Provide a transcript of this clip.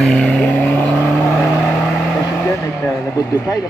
La chicane avec la botte de paille.